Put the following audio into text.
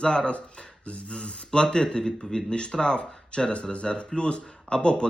Зараз сплатити відповідний штраф через Резерв Плюс або.